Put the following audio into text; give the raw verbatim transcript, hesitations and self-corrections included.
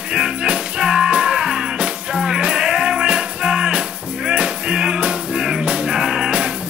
Refuse to shine. Yeah, when shine, refuse to shine.